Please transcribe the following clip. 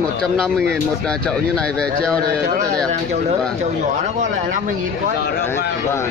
150.000 một chậu như này về treo thì rất là đẹp. Chậu lớn, chậu nhỏ nó có là 50.000 có. Đấy, vâng.